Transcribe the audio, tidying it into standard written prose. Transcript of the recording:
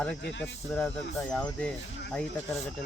ಆರೋಗ್ಯಕ್ಕೆ ತೊಂದರೆ ಆದಂಥ ಯಾವುದೇ ಅಹಿತಕರ ಘಟನೆ.